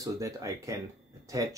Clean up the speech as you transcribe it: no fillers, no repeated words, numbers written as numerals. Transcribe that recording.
So that I can attach.